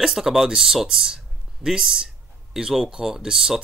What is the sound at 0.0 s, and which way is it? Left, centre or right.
Speech, centre.